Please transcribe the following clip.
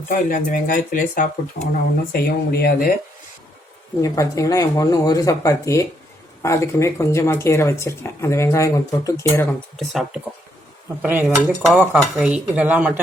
இல்லை அந்த வெங்காயத்திலே சாப்பிட்டோம். நான் ஒன்றும் செய்யவும் முடியாது. இங்கே பார்த்தீங்கன்னா என் பொண்ணு ஒரு சப்பாத்தி, அதுக்குமே கொஞ்சமாக கீரை வச்சுருக்கேன். அந்த வெங்காயம் கொஞ்சம் தொட்டு கீரை கொஞ்சம் தொட்டு சாப்பிட்டுக்கோ. அப்புறம் இது வந்து கோவக்காய் ஃப்ரை. இதெல்லாம் மட்டும்.